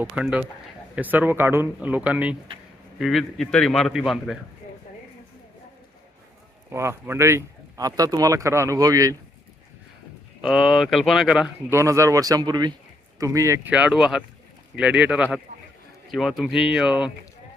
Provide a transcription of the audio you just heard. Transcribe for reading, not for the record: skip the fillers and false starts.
लोखंड हे सर्व काढून लोकांनी विविध इतर इमारती बांधल्या. वा मंडळी, आता तुम्हाला खरा अनुभव येईल. कल्पना करा, 2000 वर्षांपूर्वी तुम्ही एक खेळाडू आहात, ग्लॅडिएटर आहात किंवा तुम्ही